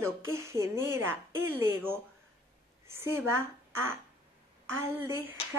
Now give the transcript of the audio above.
Que genera el ego se va a alejar.